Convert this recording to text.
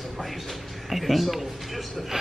I think.